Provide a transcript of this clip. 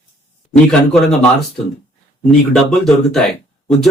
నీకు అనుకూలంగా మారుస్తుంది. నీకు డబ్బులు దొరుకుతాయి.